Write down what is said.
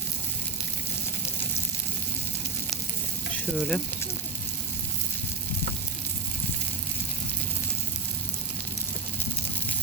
Şöyle.